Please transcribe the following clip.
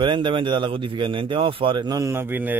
Differentemente dalla codifica che noi andiamo a fare, non viene